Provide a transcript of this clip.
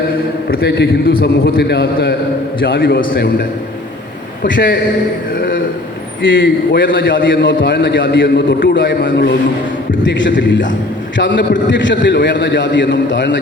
പ്രത്യേകിച്ച് ഹിന്ദു സമൂഹത്തിന്റെ അകത്ത് ജാതി വ്യവസ്ഥയുണ്ട്. പക്ഷേ ഈ ഉയർന്ന ജാതിയെന്നോ താഴ്ന്ന ജാതിയെന്നോ തൊട്ടുകൂടായ്മ എന്നുള്ളതൊന്നും പ്രത്യക്ഷത്തിലില്ല. പക്ഷെ അന്ന് പ്രത്യക്ഷത്തിൽ ഉയർന്ന ജാതിയെന്നും താഴ്ന്ന